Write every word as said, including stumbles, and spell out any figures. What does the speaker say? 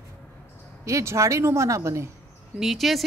ये झाड़ी नुमा ना बने, नीचे से।